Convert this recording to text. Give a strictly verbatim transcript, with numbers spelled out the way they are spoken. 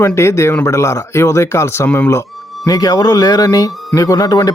దేవుని బిడలారా, ఈ ఉదయకాల సమయంలో నీకెవరూ లేరని, నీకున్నటువంటి.